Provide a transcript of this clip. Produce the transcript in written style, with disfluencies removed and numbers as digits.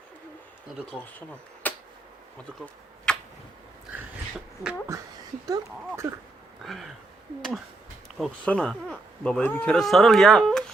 Hadi kalksana. Hadi kalk. Kalk. Kalksana. Babaya bir kere sarıl ya.